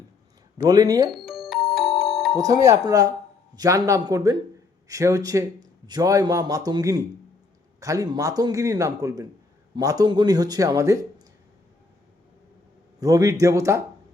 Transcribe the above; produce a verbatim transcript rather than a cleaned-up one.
ডলে নিয়ে প্রথমে আপনারা যার নাম করবেন সে হচ্ছে জয় মা মাতঙ্গিনী। খালি মাতঙ্গিনীর নাম করবেন। মাতঙ্গিনী হচ্ছে আমাদের রবির দেবতা।